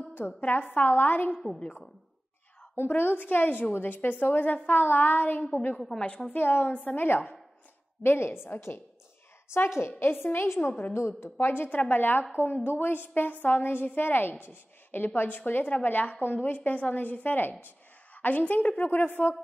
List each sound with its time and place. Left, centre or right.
0.4 s a woman's voice: left
1.3 s a woman's voice: centre
3.0 s a woman's voice: left
5.8 s a woman's voice: centre
6.0 s a woman's voice: left
6.3 s a woman's voice: left
8.0 s a woman's voice: left
9.8 s a woman's voice: left
11.2 s a woman's voice: left
11.7 s a woman's voice: left